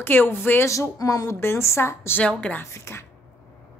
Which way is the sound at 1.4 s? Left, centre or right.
Left.